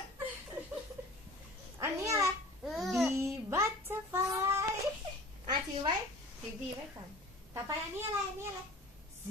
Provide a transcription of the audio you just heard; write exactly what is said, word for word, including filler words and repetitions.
อันนี้อะไร B butterfly อ่ะถือไว้ ถือ B ไว้ก่อน ต่อไปอันนี้อะไร อันนี้อะไร